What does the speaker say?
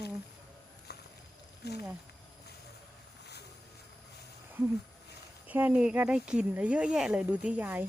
นี่ไง แค่นี้ก็ได้กินแล้วเยอะแยะเลยดูที่ยาย